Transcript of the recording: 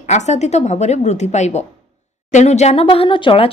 ଆଶାତୀତ ଭାବରେ ବୃଦ୍ଧି ପାଇବ। ତେଣୁ ଯାନବାହନ ଚଳାଚଳ।